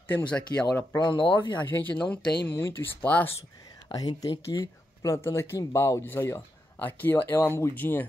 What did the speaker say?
Temos aqui a Ora Plan 9, a gente não tem muito espaço, a gente tem que ir plantando aqui em baldes, aí ó. Aqui é uma mudinha.